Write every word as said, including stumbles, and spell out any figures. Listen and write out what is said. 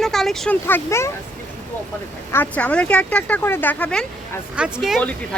Collection থাকবে। আজকে শুধু অফারে থাকবে। আচ্ছা, আমাদেরকে একটা একটা করে দেখাবেন। আজকে কোয়ালিটি।